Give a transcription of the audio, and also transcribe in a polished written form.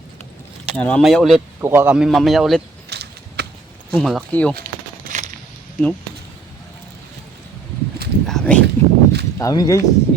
Yan, mamaya ulit. Kukuha kami mamaya ulit. Oh, malaki oh. No? Dami. Dami, guys.